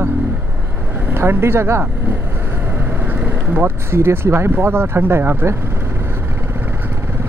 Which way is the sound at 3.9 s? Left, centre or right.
Right.